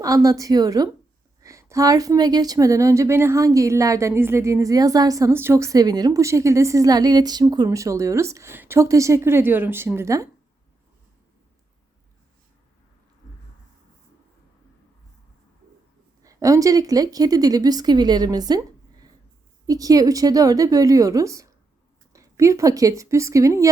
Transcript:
Anlatıyorum. Tarifime geçmeden önce beni hangi illerden izlediğinizi yazarsanız çok sevinirim. Bu şekilde sizlerle iletişim kurmuş oluyoruz. Çok teşekkür ediyorum şimdiden. Öncelikle kedi dili bisküvilerimizin 2'ye 3'e 4'e bölüyoruz. Bir paket bisküvinin